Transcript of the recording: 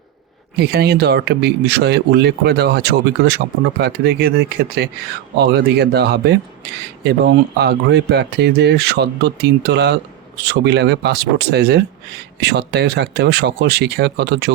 এখানে কিন্তু আরেকটা বিষয়ে উল্লেখ করে দেওয়া হচ্ছে, অভিজ্ঞতা সম্পন্ন প্রার্থীদের ক্ষেত্রে অগ্রাধিকার দেওয়া হবে এবং আগ্রহী প্রার্থীদের সদ্য তিনতলা ছবি লাগবে পাসপোর্ট সাইজের, সত্যায়িত থাকতে হবে। সকল শিক্ষাগত।